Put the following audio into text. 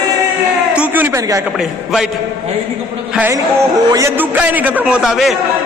तू क्यों नहीं पहन के आया कपड़े वाइट? है ही नहीं। ओहो, ये दुख ही नहीं खत्म होता बे।